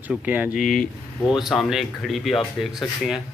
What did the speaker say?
चुके हैं जी। वो सामने एक घड़ी भी आप देख सकते हैं।